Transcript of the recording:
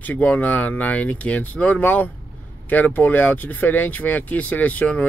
Igual na N500 normal. Quero pôr layout diferente, vem aqui, seleciono.